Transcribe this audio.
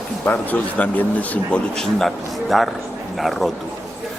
Bardzo znamienny, symboliczny napis: Dar narodu.